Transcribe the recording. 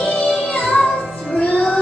Through.